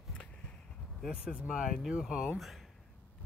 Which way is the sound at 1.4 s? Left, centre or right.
Centre.